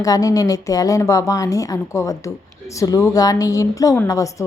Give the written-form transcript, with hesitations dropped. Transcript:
కానీ నేను తేలేను బాబా అని అనుకోవద్దు. సులువుగా నీ ఇంట్లో ఉన్న వస్తువు.